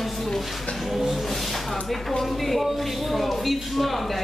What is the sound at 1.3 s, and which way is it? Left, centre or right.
Speech, centre.